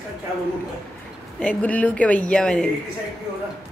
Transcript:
क्या बनूंगा? गुल्लू के भैया बनेंगे। डिसाइड नहीं हो रहा।